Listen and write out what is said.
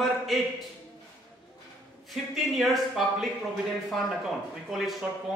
Number 8, 15 years public provident fund account. We call it short form.